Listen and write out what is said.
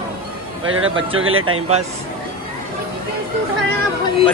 भाई थोड़े बच्चों के लिए टाइम पास।